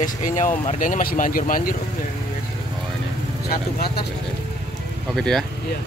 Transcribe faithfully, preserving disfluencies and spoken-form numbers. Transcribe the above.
S E-nya Om, harganya masih manjur-manjur Om yang U S E. Oh ini satu ke atas. Oh gitu ya? Iya.